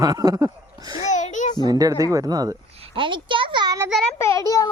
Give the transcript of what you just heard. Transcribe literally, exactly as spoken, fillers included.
നിന്റെ അടുത്തേക്ക് വരുന്ന അത്. എനിക്ക് ആ സാധനത്തിനെ പേടിയാണ്.